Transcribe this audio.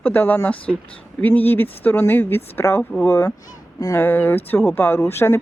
Подала на суд. Він її відсторонив від справ цього бару. Ще не